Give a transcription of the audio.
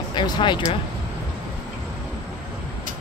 There's Hydra.